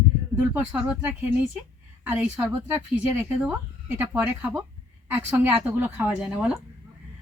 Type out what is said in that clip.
দুলপর শরবতটা খেয়ে নিয়েছি, আর এই শরবতটা ফ্রিজে রেখে দেবো, এটা পরে খাবো। একসঙ্গে এতগুলো খাওয়া যায় না বলো।